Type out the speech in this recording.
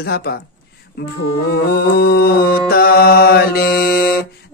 Dhapa. ভূতলে।